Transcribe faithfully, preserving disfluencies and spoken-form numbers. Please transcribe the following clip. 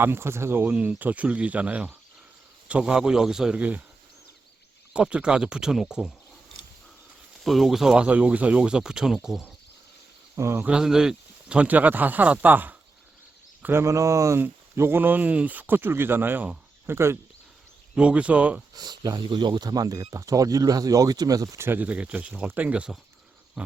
암컷에서 온 저 줄기잖아요. 저거하고 여기서 이렇게 껍질까지 붙여놓고, 또 여기서 와서 여기서 여기서 붙여놓고, 어 그래서 이제 전체가 다 살았다. 그러면은 요거는 수컷 줄기잖아요. 그러니까 여기서, 야, 이거 여기서 하면 안 되겠다. 저걸 일로 해서 여기쯤에서 붙여야지 되겠죠. 저걸 당겨서.